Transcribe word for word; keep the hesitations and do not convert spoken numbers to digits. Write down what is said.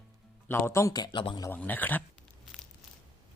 เราต้องแกะระวังระวังนะครับ